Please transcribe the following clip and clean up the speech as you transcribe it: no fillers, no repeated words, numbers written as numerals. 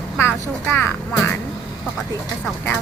Brown sugar หวานปกติไปสองแก้ว